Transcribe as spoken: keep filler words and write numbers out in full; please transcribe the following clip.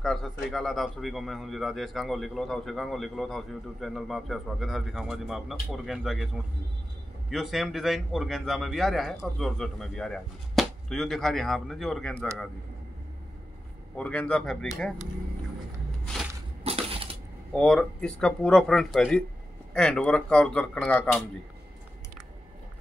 नमस्कार, सत श्री अकाल, आदाब सभी को। मैं हूं जी Rajesh Ganguly cloth house, Gangoli cloth house YouTube channel में आपसे स्वागत है। दिखाऊंगा जी मैं अपना ऑर्गेन्जा के सूट जी। यो same design organza में भी आ रहा है और जॉर्जेट में भी आ रहा है जी। तो यो दिखा रहे हैं आपने जी ऑर्गेन्जा का जी, ऑर्गेन्जा फैब्रिक है और इसका पूरा फ्रंट पे जी हैंड वर्क का और जरकन का काम जी।